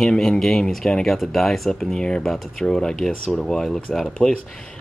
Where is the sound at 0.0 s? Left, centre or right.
Centre.